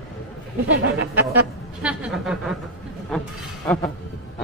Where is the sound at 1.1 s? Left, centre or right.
Centre.